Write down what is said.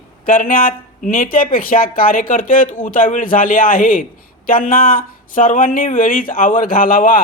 करण्यात नेत्यापेक्षा कार्यकर्तेच उतावीळ झाले आहेत. त्यांना सर्वांनी वेळीच आवर घालावा.